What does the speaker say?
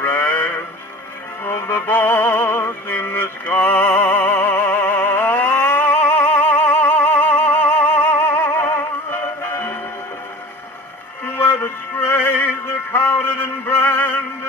Ranch of the boss in the sky, where the strays are counted and branded.